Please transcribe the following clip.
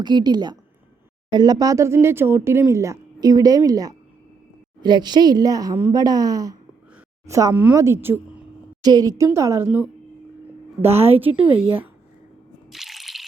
നോക്കിയിട്ടില്ല. വെള്ളപ്പാത്രത്തിന്റെ ചോട്ടിലുമില്ല. ഇവിടെയുമില്ല. രക്ഷയില്ല. ഹമ്പടാ. സമ്മതിച്ചു. ശരിക്കും തളർന്നു. ദാഹിച്ചിട്ട് വയ്യ.